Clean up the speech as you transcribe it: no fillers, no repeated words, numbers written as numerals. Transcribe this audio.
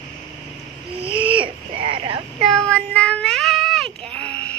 Sarap naman na, Meg.